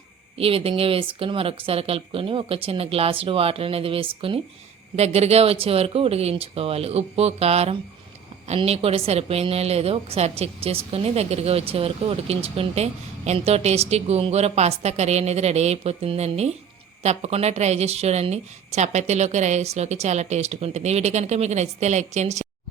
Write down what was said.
ఈ విధంగా వేసుకుని మరొకసారి కలుపుకొని ఒక చిన్న గ్లాసుడు వాటర్ అనేది వేసుకుని దగ్గరగా వచ్చే వరకు ఉడికించుకోవాలి. ఉప్పు, కారం అన్నీ కూడా సరిపోయిందో లేదో ఒకసారి చెక్ చేసుకుని దగ్గరగా వచ్చే వరకు ఉడికించుకుంటే ఎంతో టేస్టీ గోంగూర పాస్తా కర్రీ అనేది రెడీ అయిపోతుందండి. తప్పకుండా ట్రై చేసి చూడండి. చపాతీలోకి, రైస్లోకి చాలా టేస్ట్గా ఉంటుంది. ఈ వీడియో కనుక మీకు నచ్చితే లైక్ చేయండి.